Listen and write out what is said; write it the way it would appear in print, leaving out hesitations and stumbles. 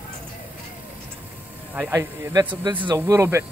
This is a little bit